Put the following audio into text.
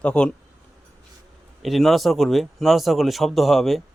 তখন এটি নড়াচড়া করবে, নড়াচড়া করলে শব্দ হবে।